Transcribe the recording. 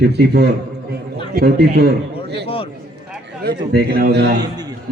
54-44 देखना होगा।